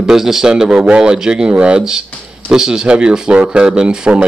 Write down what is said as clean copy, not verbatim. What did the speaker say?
Business end of our walleye jigging rods. This is heavier fluorocarbon for my